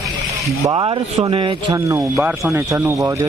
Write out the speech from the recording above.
1296, 1296 ભાવ.